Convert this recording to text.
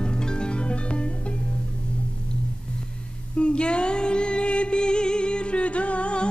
Gel bir.